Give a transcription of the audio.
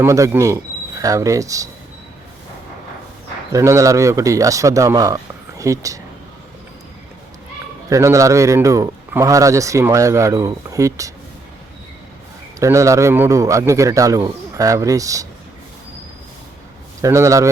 Jamadagni average. 261 Ashwatthama hit. 262 Maharajasri Mayagadu hit. 263 Agni Kireetalu average. 260.